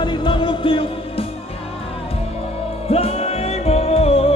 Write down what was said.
Niet langer op Tielt. Time.